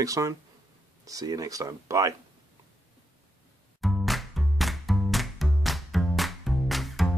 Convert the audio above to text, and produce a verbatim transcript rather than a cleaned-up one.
Next time. See you next time. Bye.